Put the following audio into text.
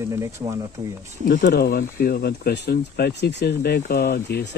In the next 1 or 2 years. Doctor, one question. 5-6 years back, GSI.